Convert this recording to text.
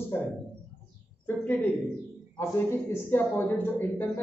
करेंगे 50 डिग्री। अब देखिए इसके अपोजिट जो इंटरनल।